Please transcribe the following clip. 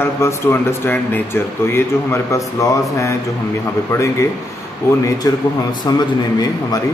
Help us to understand nature. तो ये जो हमारे पास लॉज हैं जो हम यहाँ पे पढ़ेंगे वो नेचर को हम समझने में हमारी।